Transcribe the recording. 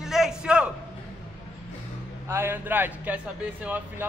Silêncio! Aí, Andrade, quer saber se é uma final?